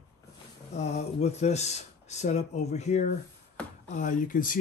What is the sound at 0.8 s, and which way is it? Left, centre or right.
Speech, left.